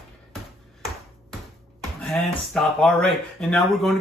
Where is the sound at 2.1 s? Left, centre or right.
Centre.